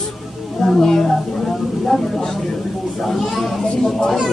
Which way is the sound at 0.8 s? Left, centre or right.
Centre.